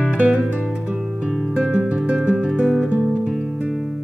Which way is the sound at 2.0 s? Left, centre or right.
Right.